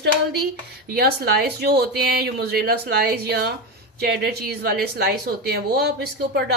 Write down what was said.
डाल दी, या स्लाइस जो होते हैं, जो मोज़रेला स्लाइस या चेडर चीज़ वाले स्लाइस होते हैं वो आप इसके ऊपर।